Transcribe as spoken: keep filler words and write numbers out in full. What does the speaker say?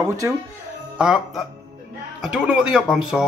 I would do. Uh, I don't know what the op amps are.